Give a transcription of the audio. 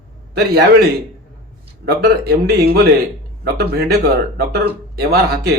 तर यावेळी doctor MD. Ingole, doctor Bhendekar, doctor MR. Hake.